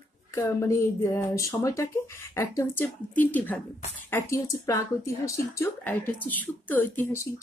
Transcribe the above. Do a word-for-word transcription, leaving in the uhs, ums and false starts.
মানে সময়টাকে একটা হচ্ছে তিনটি ভাগে, একটি হচ্ছে প্রাগ ঐতিহাসিক যুগ, আর একটা হচ্ছে সুপ্ত ঐতিহাসিক।